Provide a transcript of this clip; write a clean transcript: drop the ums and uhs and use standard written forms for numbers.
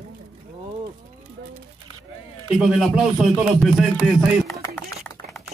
Y con el aplauso de todos los presentes, ahí.